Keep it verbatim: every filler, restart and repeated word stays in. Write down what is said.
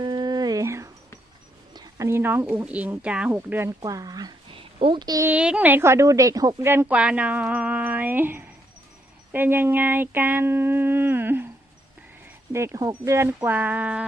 ย อันนี้น้องอุ๋งอิงจ้าหกเดือนกว่า อุ๋งอิงไหนขอดูเด็กหกเดือนกว่าหน่อย เป็นยังไงกัน เด็กหกเดือนกว่า